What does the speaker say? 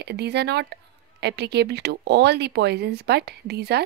These are not applicable to all the poisons, but these are